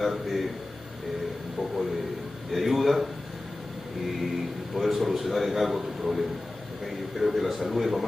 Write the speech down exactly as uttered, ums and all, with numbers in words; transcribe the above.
Darte eh, un poco de, de ayuda y, y poder solucionar en algo tu problema. ¿Okay? Yo creo que la salud es lo más